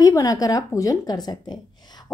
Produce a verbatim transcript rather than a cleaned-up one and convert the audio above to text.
भी बनाकर आप पूजन कर सकते हैं।